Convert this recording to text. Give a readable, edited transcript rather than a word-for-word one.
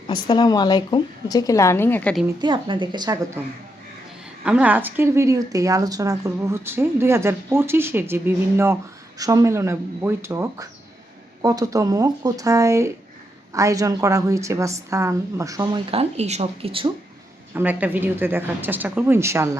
আসসালামু আলাইকুম, JK learning একাডেমিতে আপনাদেরকে স্বাগতম। আমরা আজকের ভিডিওতে আলোচনা করব হচ্ছে 2025-এর যে বিভিন্ন সম্মেলনে বৈঠক কততম, কোথায় আয়োজন করা হয়েছে বা স্থান বা সময়কাল, এই সব কিছু আমরা একটা ভিডিওতে দেখার চেষ্টা করব ইনশাআল্লাহ।